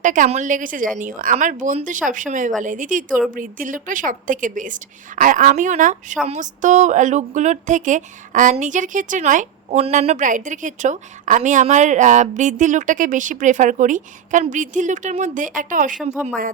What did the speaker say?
কেমন লেগেছে জানিও। আমার বোন তো সবসময় বলে, দিদি তোর বৃদ্ধির লুকটা সব থেকে বেস্ট। আর আমিও না সমস্ত লুকগুলোর থেকে নিজের ক্ষেত্রে নয়, অন্যান্য ব্রাইডদের ক্ষেত্রেও আমি আমার বৃদ্ধির লুকটাকে বেশি প্রেফার করি, কারণ বৃদ্ধির লুকটার মধ্যে একটা অসম্ভব মায়া।